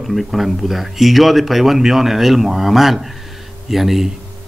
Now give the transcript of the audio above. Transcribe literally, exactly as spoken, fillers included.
می‌کنن بوده. ایجاد پیوند میان علم و عمل، یعنی.